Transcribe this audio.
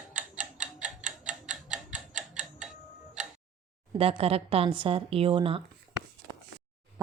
The correct answer Yona.